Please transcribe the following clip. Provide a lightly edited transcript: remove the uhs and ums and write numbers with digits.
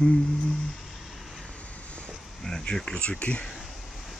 Gdzie kluczyki?